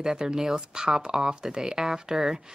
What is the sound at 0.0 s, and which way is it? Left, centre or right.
Speech, right.